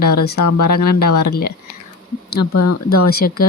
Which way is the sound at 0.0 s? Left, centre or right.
Left.